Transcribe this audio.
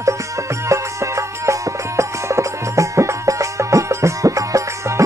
(no speech)